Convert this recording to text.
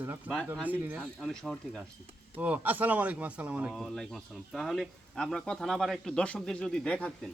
আমি শহর থেকে আসছি। ও, আসসালামু আলাইকুম। আসসালামু আলাইকুম। ওয়ালাইকুম আসসালাম। তাহলে আমরা কথা না বাড়াই একটু দর্শকদের যদি দেখাতেন।